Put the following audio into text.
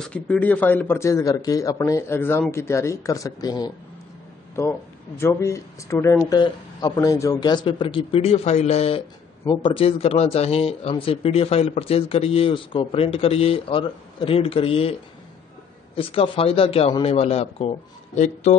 उसकी PDF file purchase करके अपने एग्ज़ाम की तैयारी कर सकते हैं। तो जो भी स्टूडेंट अपने जो गैस पेपर की PDF file है वो परचेज़ करना चाहें, हमसे PDF file purchase करिए, उसको प्रिंट करिए और रीड करिए। इसका फ़ायदा क्या होने वाला है आपको? एक तो